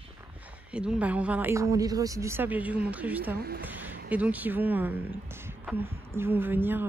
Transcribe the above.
Et donc, bah, ils ont livré aussi du sable, j'ai dû vous montrer juste avant. Et donc, ils vont venir.